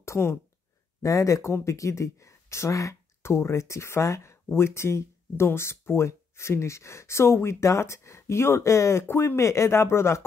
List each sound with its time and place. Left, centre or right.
0.0 s speech: left
1.0 s speech: left
3.2 s speech: left